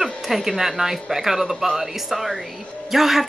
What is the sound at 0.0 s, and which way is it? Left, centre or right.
Speech, centre.